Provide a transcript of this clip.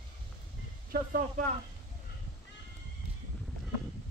کثافت.